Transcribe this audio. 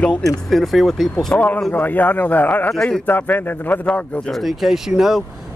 Don't interfere with people's Oh, I let them go. Yeah, I know that. I even stopped and let the dog go through. Just in case you know.